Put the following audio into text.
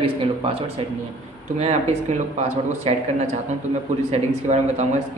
Screen lock password set नहीं है। तो मैं यहाँ पे screen lock password को सेट करना चाहता हूँ, तो मैं पूरी सेटिंग्स के बारे में बताऊँगा।